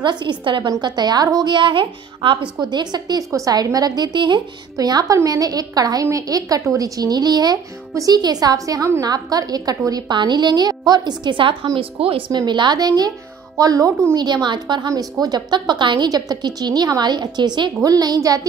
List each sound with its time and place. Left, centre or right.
0.0 s a woman's voice: right
2.6 s a woman's voice: right
3.3 s a woman's voice: right
4.7 s a woman's voice: right
7.0 s a woman's voice: right
7.9 s a woman's voice: right
10.1 s a woman's voice: right
12.2 s a woman's voice: right
14.1 s a woman's voice: right
14.9 s a woman's voice: right
16.1 s a woman's voice: right
17.8 s a woman's voice: right